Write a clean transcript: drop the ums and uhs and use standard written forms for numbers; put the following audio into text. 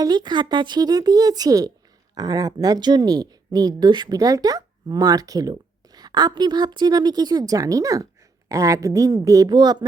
খাতা ছিঁড়ে দিয়েছে, আর আপনার জন্যে নির্দোষ বিড়ালটা মার খেলো। আপনি ভাবছেন আমি কিছু জানি না? একদিন দেবো আপনার।